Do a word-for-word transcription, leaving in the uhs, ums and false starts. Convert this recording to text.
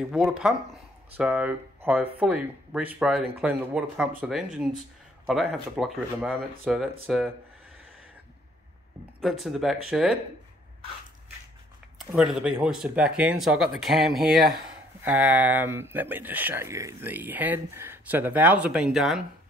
Water pump. So I fully resprayed and cleaned the water pump, so the engines, I don't have the block here at the moment, so that's uh, that's in the back shed, ready to be hoisted back in. So I've got the cam here. Um, let me just show you the head. So the valves have been done.